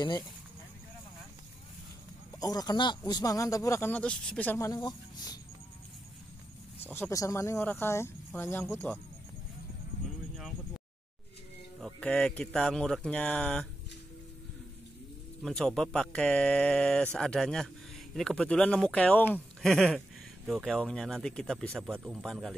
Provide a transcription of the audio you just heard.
Ini ora kena, wis mangan tapi ora kena, terus sepisan maning kok. Sepisan maning ora kae, ora nyangkut kok. Oke, kita ngureknya mencoba pakai seadanya. Ini kebetulan nemu keong. Tuh keongnya, nanti kita bisa buat umpan kali.